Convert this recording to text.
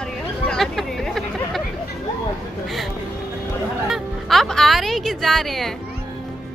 आप आ रहे हैं कि जा रहे हैं?